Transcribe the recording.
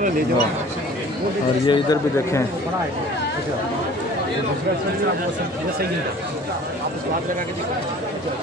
और ये इधर भी देखें।